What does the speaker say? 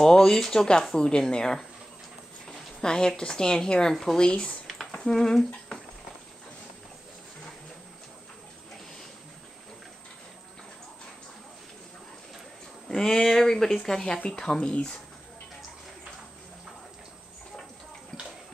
Oh, you still got food in there. I have to stand here and police. Everybody's got happy tummies.